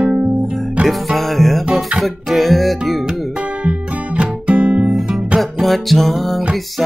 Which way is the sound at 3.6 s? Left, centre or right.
Right.